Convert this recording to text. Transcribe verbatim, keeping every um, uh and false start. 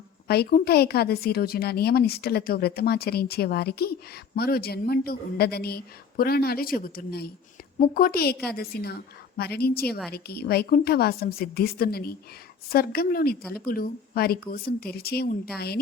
వైకుంఠ ఏకాదశి రోజున నియమనిష్టలతో వ్రతమాచరించే వారికి మరో జన్మంటూ ఉండదని పురాణాలు చెబుతున్నాయి. ముక్కోటి ఏకాదశిన మరణించే వారికి వైకుంఠవాసం సిద్ధిస్తుందని, స్వర్గంలోని తలుపులు వారి కోసం తెరిచే ఉంటాయని.